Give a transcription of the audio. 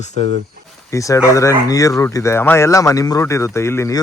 ಈ ಸೈಡ್ ಹೋದ್ರೆ ನೀರ್ ರೂಟ್ ಇದೆ ಅಮ್ಮ. ಎಲ್ಲಮ್ಮ ನಿಮ್ ರೂಟ್ ಇರುತ್ತೆ ಇಲ್ಲಿ ನೀರ್.